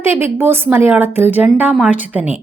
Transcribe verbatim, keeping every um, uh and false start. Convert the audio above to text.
Big boss മലയാളത്തിൽ രണ്ടാം ആഴ്ച തന്നെ.